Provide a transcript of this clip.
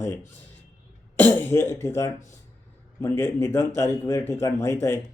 आहे. हे ठिकाण म्हणजे निधन तारीख, वेळ, ठिकाण माहीत आहे.